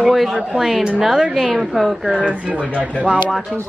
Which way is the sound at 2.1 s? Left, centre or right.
Right.